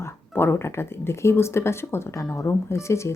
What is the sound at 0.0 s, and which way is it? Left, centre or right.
A woman's voice, left.